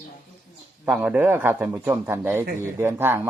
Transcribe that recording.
ฟังเอาเด้อครับท่านผู้ชมท่านใดที่เดินทาง